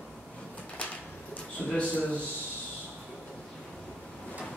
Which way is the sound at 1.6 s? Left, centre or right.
Centre.